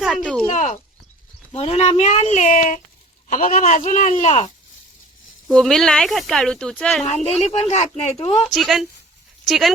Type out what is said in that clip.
खातो. सांगितलं म्हणून आम्ही आणले. हा बघा, भाजून आणला. बोंबील नाही खात काढू तू, चल. मांदेली पण खात नाही तू. Chicken chicken.